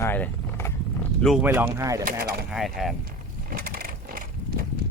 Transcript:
ไห้เลย ลูกไม่ร้องไห้แต่แม่ร้องไห้แทน